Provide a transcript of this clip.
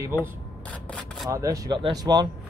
Cables like this. You got this one.